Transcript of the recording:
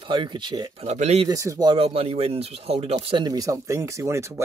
Poker chip. And I believe this is why World Money Wins was holding off sending me something, because he wanted to